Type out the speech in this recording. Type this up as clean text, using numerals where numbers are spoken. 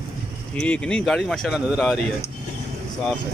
ठीक नहीं, गाड़ी माशाल्लाह नज़र आ रही है, साफ़ है।